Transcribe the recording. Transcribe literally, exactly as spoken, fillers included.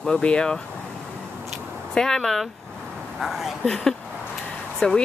Mobile. Say hi, Mom. Hi. So we